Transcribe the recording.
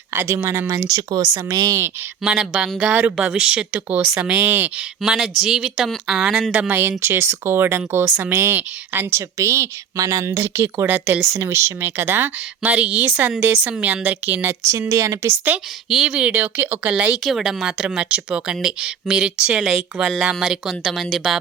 అది మన మంచి కోసమే, మన బంగారు భవిష్యత్తు కోసమే, మన జీవితం ఆనందమయం చేసుకోవడం కోసమే అని చెప్పి మనందరికీ కూడా తెలిసిన విషయమే కదా. మరి ఈ సందేశం మీ అందరికీ నచ్చింది అనిపిస్తే ఈ వీడియోకి ఒక లైక్ ఇవ్వడం మాత్రం మర్చిపోకండి. మీరిచ్చే లైక్ వల్ల మరి కొంతమంది బాబా.